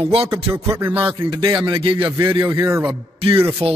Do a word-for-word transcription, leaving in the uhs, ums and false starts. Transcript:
Welcome to Equipment Remarketing. Today I'm going to give you a video here of a beautiful